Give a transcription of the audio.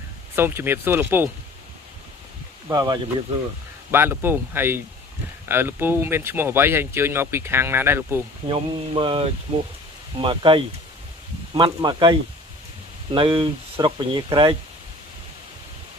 សូមជំរាបសួរលោកពូ។ បាទ ជំរាបសួរ។ បាទលោកពូ ហើយលោកពូមានឈ្មោះអ្វី ហើយអញ្ជើញមកពីខាងណាដែរលោកពូ? ខ្ញុំឈ្មោះម៉ាកី ម៉ាត់ម៉ាកី នៅស្រុកពញាក្រែក។